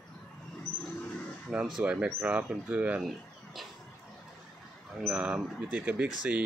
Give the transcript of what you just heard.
น้ำสวยไหมครับเพื่อนๆ ห้องน้ำอยู่ติดกับบิ๊กซี